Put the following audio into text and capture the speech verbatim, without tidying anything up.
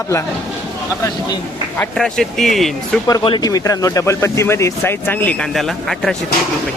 आपला? अठराशे तीन. अठराशे तीन. सुपर क्वालिटी मित्रांनो, डबल पत्तीमध्ये साईज चांगली कांद्याला. अठराशे तीन रुपये.